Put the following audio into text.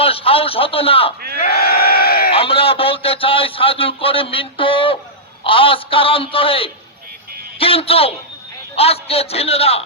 সাহস হতো না। আমরা বলতে চাই, সাইদুল করিম মিন্টু আজ কারান্তরে, কিন্তু আজকে ঝিনেরা।